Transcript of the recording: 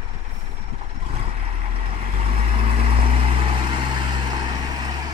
(no speech)